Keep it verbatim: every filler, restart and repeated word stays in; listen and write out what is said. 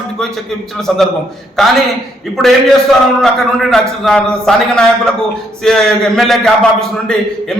పోయి చెక్ ఇచ్చిన సందర్భం. కానీ ఇప్పుడు ఏం చేస్తారు? అక్కడ నుండి స్థానిక నాయకులకు MLA camp office నుండి.